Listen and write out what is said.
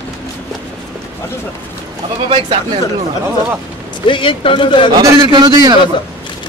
बाबा एक साथ में एक टर्न इधर इधर टर्न हो जाइए ना बाबा।